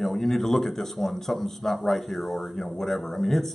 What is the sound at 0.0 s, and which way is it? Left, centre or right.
A man's voice, centre.